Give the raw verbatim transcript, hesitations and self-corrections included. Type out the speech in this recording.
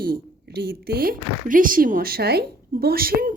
ঋতে ঋষিমশাই বসেন।